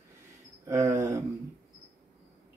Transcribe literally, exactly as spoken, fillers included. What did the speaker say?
Um,